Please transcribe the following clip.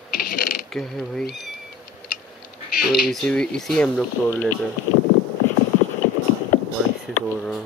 क्या है भाई? तो इसी हम लोग तोड़ लेते हैं। भाई इससे तोड़ रहा हूँ।